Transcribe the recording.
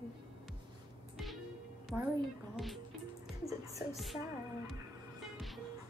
Why were you bawling? Because it's so sad.